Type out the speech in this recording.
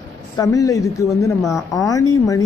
தமிழில் இதுக்கு வந்து நம்ம ஆணி மணி.